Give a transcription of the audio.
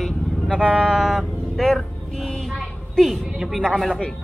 Naka 30T yung pinakamalaki.